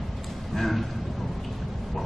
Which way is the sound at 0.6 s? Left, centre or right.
Centre.